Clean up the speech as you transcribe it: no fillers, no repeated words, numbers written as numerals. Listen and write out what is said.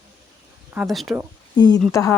ಆದಷ್ಟು ಇಂತಹ.